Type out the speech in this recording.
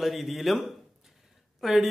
രീതിയിലും റേഡിയോ.